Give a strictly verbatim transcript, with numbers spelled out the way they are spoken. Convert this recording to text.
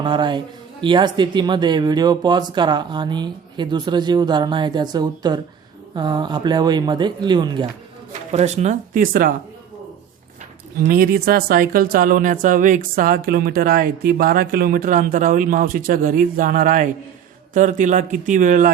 होणार आहे. या स्थितीमध्ये व्हिडिओ पॉज करा आणि हे दुसरं जे उदाहरण आहे त्याचं उत्तर अ, आपल्या वहीमध्ये लिहून घ्या. प्रश्न तिसरा, मेरीचा सायकल चालवण्याचा वेग सहा किलोमीटर आहे. ती बारा किलोमीटर अंतरावरील मावशीच्या घरी जाणार आहे, तर तिला किती वेळ लागेल?